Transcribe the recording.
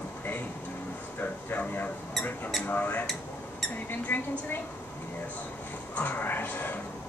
Pay. You start telling me I was drinking and all that. Have you been drinking today? Yes. All right.